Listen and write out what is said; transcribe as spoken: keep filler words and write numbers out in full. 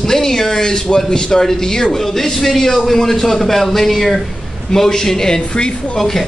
Linear is what we started the year with. So this video, we want to talk about linear motion and free fall. Okay.